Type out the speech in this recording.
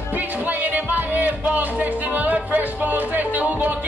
Beats playing in my headphones, texting the fresh phones, texting who gon' get.